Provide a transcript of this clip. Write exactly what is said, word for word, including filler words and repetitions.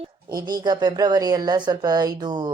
ಇದೀಗ ಫೆಬ್ರವರಿ ಎಲ್ಲ ಸ್ವಲ್ಪ ಇದು.